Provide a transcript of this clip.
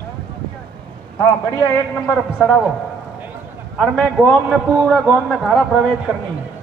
हाँ, बढ़िया एक नंबर सड़ावो। और मैं गोम में, पूरा गोम में धारा प्रवेश करनी है।